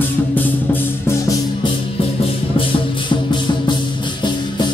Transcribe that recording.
(no speech)